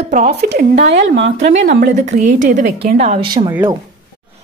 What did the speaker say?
Profit ഉണ്ടായാൽ മാത്രമേ നമ്മളിത് ക്രിയേറ്റ് ചെയ്ത് വെക്കേണ്ട ആവശ്യമുള്ളൂ.